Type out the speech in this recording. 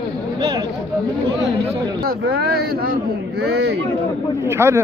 باين عرفهم باين. شحال؟